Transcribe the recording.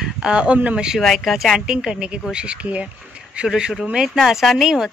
ओम नमः शिवाय का चैंटिंग करने की कोशिश की है। शुरू शुरू में इतना आसान नहीं होता।